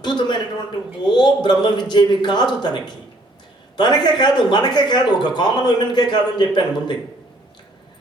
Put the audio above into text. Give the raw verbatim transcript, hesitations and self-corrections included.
అద్భుతమైనటువంటి ఓ బ్రహ్మ విద్య ఏమి కాదు తనకి. తనకే కాదు, మనకే కాదు, ఒక కామన్ ఉమెన్కే కాదని చెప్పాను ముందే.